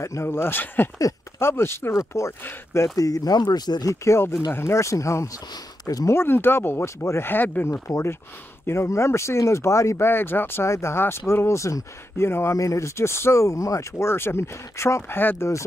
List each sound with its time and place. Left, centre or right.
0.0 s speech: left
3.0 s speech: left
3.8 s speech: left
5.5 s speech: left
6.0 s speech: left
7.6 s speech: left